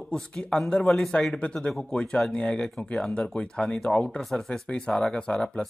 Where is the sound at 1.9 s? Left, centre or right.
Centre.